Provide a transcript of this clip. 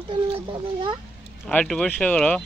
আর একটু পরিষ্কার করো।